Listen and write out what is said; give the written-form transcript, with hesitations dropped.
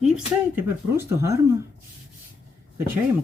І все, і тепер просто гарно качаємо.